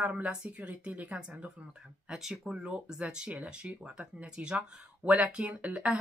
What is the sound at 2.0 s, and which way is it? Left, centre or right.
Speech, centre.